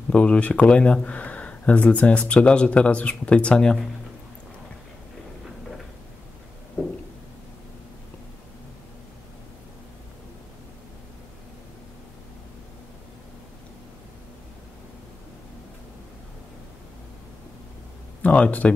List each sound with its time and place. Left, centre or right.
0.1 s speech: centre
6.8 s a sound: centre
18.2 s speech: left